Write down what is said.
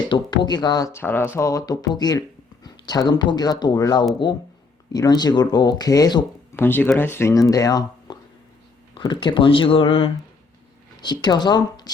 또 포기가 자라서 또 작은 포기가 또 올라오고 이런 식으로 계속 번식을 할 수 있는데요. 그렇게 번식을 시켜서.